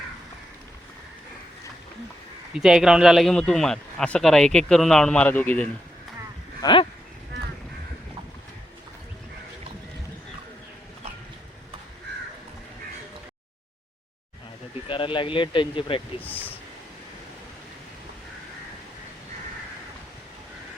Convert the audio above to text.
तिचा एक राऊंड झाला की मग तू मार. असं करा, एक एक करून राऊंड मारा दोघी जणी. हां, आता ती करायला लागली टर्नची प्रॅक्टिस.